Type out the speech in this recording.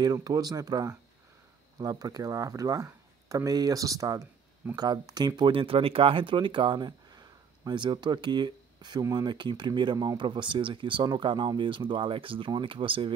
Todos, né, pra lá pra aquela árvore lá. Tá meio assustado. Um bocado, quem pôde entrar no carro, entrou no carro, né? Mas eu tô aqui filmando aqui em primeira mão pra vocês aqui, só no canal mesmo do Alex Drone, que você vê.